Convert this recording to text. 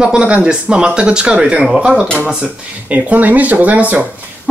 こんな感じです。全く力を入れているのがわかるかと思います。こんなイメージでございますよ。